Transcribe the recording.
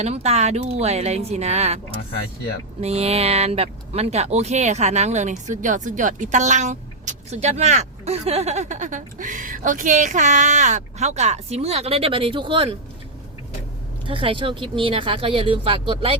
น้ำตาด้วยอะไรจังซี่นะ มาคลายเครียด เนียนแบบมันก็โอเคค่ะหนังเรื่องนี้สุดยอดสุดยอดอิตาลัง สุดยอดมาก โอเคค่ะเฮากะสีเมื่อก็ได้ได้แบบนี้ทุกคน ถ้าใครชอบคลิปนี้นะคะ ก็อย่าลืมฝากกดไลค์